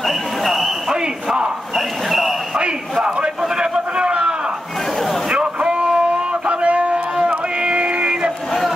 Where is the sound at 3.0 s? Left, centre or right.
Right.